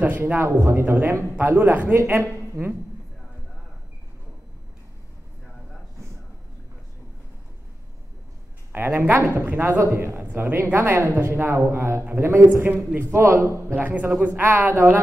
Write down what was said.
השינה הרוחנית, אבל הם פעלו להכניס, היה להם גם את הבחינה הזאת, אצל הרבים גם היה להם את השינה, אבל הם היו צריכים לפעול ולהכניס אלוקות עד העולם.